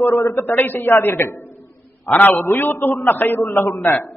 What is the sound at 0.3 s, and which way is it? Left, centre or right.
A man's voice, left.